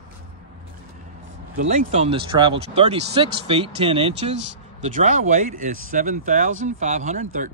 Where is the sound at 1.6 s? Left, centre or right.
Centre.